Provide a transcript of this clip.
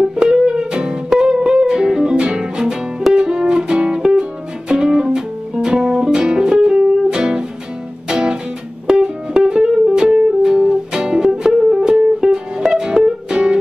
(no speech)